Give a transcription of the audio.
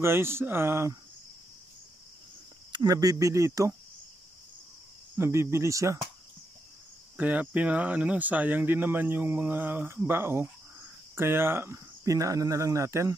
Guys, nabibili ito. Nabibili siya. Kaya sayang din naman yung mga bao. Kaya pinaano na lang natin.